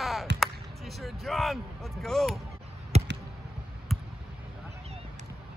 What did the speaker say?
T-shirt John, let's go.